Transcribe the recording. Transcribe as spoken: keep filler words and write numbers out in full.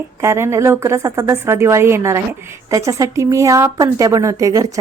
कारण लवकरच आता दसरा दिवाळी येणार आहे, त्याच्यासाठी मी ह्या पणत्या बनवते घरच्या.